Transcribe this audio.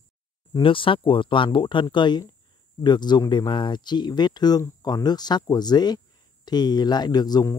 Nước sắc của toàn bộ thân cây ấy được dùng để mà trị vết thương, còn nước sắc của rễ thì lại được dùng.